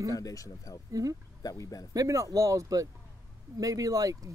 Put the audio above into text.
Foundation of health that we benefit. Maybe not laws, but maybe like